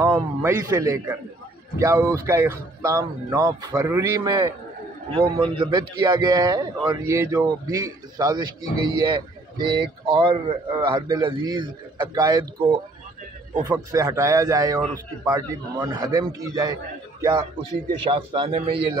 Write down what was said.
9 मई से लेकर क्या उसका इख्तिताम 9 फरवरी में वो मुंजबित किया गया है? और ये जो भी साजिश की गई है कि एक और हरदिल अजीज़ कायद को उफ़क़ से हटाया जाए और उसकी पार्टी मुनहदिम की जाए, क्या उसी के शाखसाने में ये?